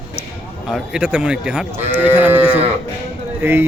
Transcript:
আর এটা তেমন একটি হাট। তো এখানে আমি কিছু এই।